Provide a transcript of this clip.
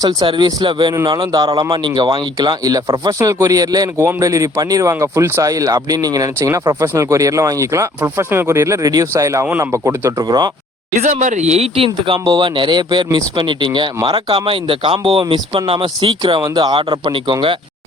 சர்வீஸில் வேணும்னாலும் தாராளமாக நீங்கள் வாங்கிக்கலாம். இல்லை ப்ரொஃபஷனல் கொரியரில் எனக்கு ஹோம் டெலிவரி பண்ணிடுவாங்க ஃபுல் சாயில் அப்படின்னு நீங்கள் நினச்சிங்கன்னா ப்ரொஃபஷனல் கொரியரில் வாங்கிக்கலாம். ப்ரொஃபஷனல் கொரியரில் ரெடியூஸ் சாயிலாகவும் நம்ம கொடுத்துட்ருக்குறோம். டிசம்பர் 18 காம்போவை நிறைய பேர் மிஸ் பண்ணிட்டீங்க. மறக்காமல் இந்த காம்போவை மிஸ் பண்ணாமல் சீக்கிரம் வந்து ஆர்டர் பண்ணிக்கோங்க.